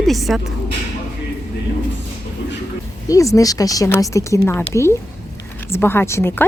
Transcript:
50. І знижка ще на ось такий напій, збагачений.